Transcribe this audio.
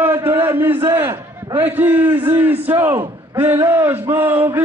De la misère, réquisition des logements.